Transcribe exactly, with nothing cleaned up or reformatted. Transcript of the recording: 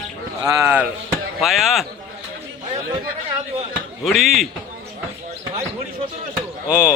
আর পায়া ভুড়ি ও।